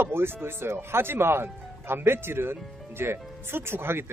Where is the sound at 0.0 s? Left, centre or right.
Right.